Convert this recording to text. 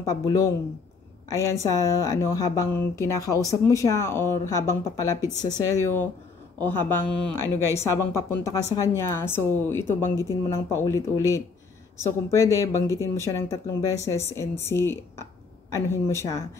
Pabulong. Ayan, sa ano, habang kinakausap mo siya or habang papalapit sa sa'yo o habang ano guys, habang papunta ka sa kanya. So ito, banggitin mo ng paulit-ulit. So kung pwede, banggitin mo siya ng 3 beses and anuhin mo siya.